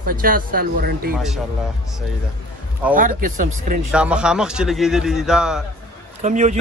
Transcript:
50 سال وارنټي. ماشاءالله، صحیح ده. او هر قسم سکرین. دا مخامخ چې لګېدلي دي دا؟ کوم یو؟